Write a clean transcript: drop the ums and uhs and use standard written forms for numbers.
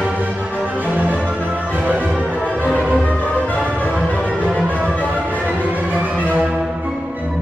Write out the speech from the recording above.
(no speech)